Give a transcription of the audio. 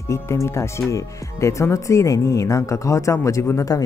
行ってみたし、で、そのついでになんかかおちゃんも自分のため